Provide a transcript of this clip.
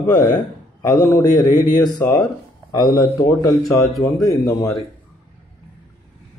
அப்போ அதனுடைய radius R, அதில் டோட்டல் சார்ஜ் வந்து இந்த மாதிரி.